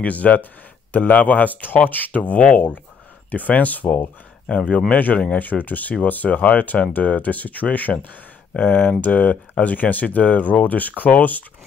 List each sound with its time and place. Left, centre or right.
0.0 s speech: left
4.6 s speech: left
5.7 s speech: left
8.5 s speech: left